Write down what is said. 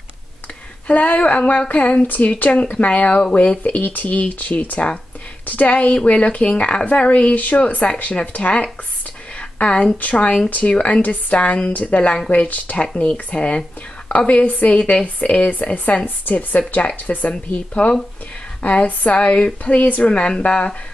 Hello and welcome to Junk Mail with ETtutor. Today we're looking at a very short section of text and trying to understand the language techniques here. Obviously this is a sensitive subject for some people, so please remember